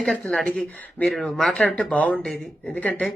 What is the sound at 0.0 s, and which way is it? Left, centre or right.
Speech, centre.